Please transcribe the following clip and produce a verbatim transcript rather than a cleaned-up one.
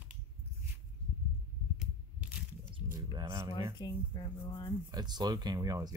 Let's move that out of here. King for everyone. It's Slowking. We always get.